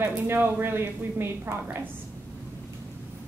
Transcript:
That we know really if we've made progress.